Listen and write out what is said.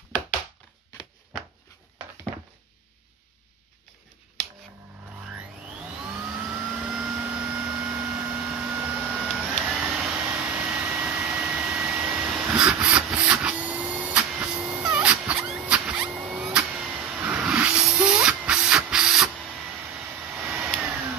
(no speech)